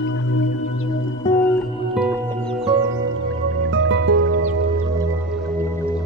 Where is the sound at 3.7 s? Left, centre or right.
Right.